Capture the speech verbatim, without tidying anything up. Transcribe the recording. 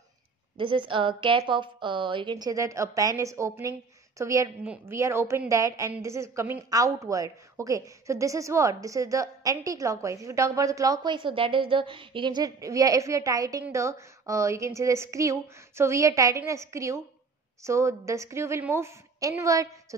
This is a cap of, uh, you can say that a pen is opening. So we are we are open that, and this is coming outward. Okay, so this is what? This is the anti-clockwise. If you talk about the clockwise, so that is the, you can say we are, if we are tightening the, uh, you can say the screw, so we are tightening the screw, so the screw will move inward. So